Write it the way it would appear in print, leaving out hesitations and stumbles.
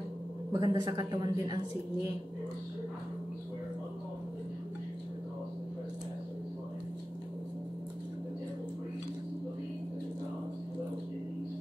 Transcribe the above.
Maganda sa katawan din ang sili.